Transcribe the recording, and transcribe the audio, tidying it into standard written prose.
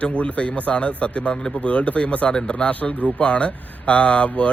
ഏറ്റവും കൂടുതൽ ഫേമസ് ആണ്. സത്യം പറഞ്ഞാൽ ഇപ്പോൾ വേൾഡ് ഫേമസ് ആണ്, ഇന്റർനാഷണൽ ഗ്രൂപ്പാണ്.